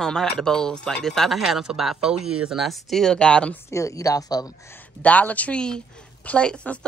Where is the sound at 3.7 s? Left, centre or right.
Left.